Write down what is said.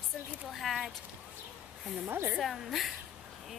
Some people had And the mother. Some.